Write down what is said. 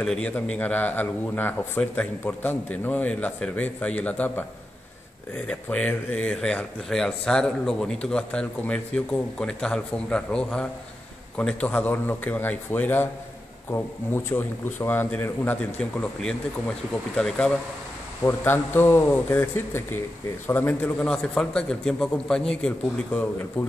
Hostelería también hará algunas ofertas importantes, ¿no? En la cerveza y en la tapa. Después realzar lo bonito que va a estar el comercio con estas alfombras rojas, con estos adornos que van ahí fuera, con muchos incluso van a tener una atención con los clientes, como es su copita de cava. Por tanto, ¿qué decirte? Que solamente lo que nos hace falta es que el tiempo acompañe y que el público.